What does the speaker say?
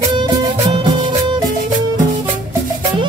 (no speech)